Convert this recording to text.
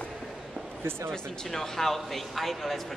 It's interesting to know how they idolize, for